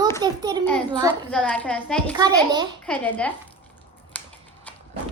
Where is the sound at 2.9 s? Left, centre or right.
Centre.